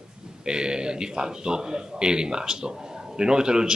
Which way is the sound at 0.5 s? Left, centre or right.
Centre.